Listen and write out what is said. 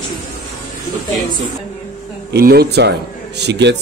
Okay, so in no time, she gets.